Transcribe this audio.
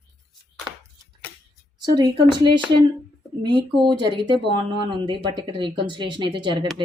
So reconciliation మీకు జరిగితే బాగుండు అని ఉంది, బట్ ఇక్కడ రీకన్సిలేషన్ అయితే జరగట్లేదు.